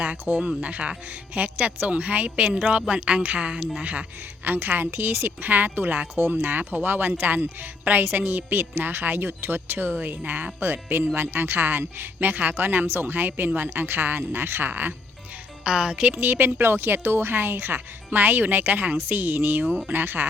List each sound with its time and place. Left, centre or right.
0.3 s a woman's voice: right
2.8 s a woman's voice: right
4.4 s speech: right
4.9 s speech: right
15.6 s speech: right
16.2 s a woman's voice: right
17.7 s speech: right